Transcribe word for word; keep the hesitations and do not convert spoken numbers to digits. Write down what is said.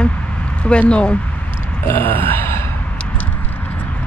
Вино.